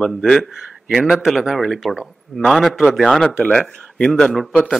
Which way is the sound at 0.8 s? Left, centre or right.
Centre.